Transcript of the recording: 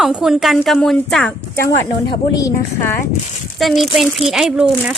ของคุณกันกมลจากจังหวัดนนทบุรีนะคะ จะมีเป็นพีชไอบลูมนะ